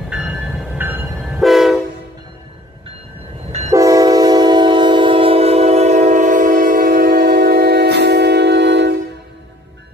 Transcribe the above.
(no speech)